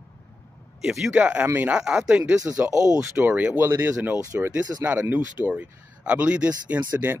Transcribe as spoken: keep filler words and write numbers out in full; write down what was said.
If you got, I mean, I, I think this is an old story. Well, it is an old story. This is not a new story. I believe this incident